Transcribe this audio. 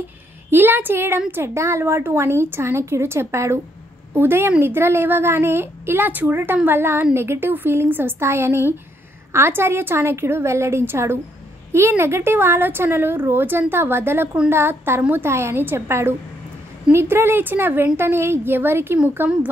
ఇలా చేయడం చెడ్డ అలవాటు అని చాణక్యుడు చెప్పాడు. ఉదయం నిద్ర లేవగానే ఇలా చూడటం వల్ల నెగటివ్ ఫీలింగ్స్ వస్తాయని ఆచార్య చాణక్యుడు వెల్లడించాడు. ఈ నెగటివ్ ఆలోచనలు రోజంతా వదలకుండా తరుముతాయని చెప్పాడు. నిద్ర లేచిన వెంటనే ఎవరికి ముఖం